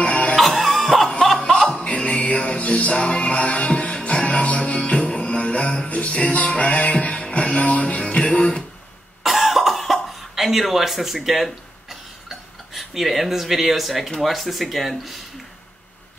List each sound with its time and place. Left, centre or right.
0.0 s music: left
0.4 s cough: centre
2.0 s music: left
9.2 s cough: centre
10.3 s a sound: centre
12.7 s speech: centre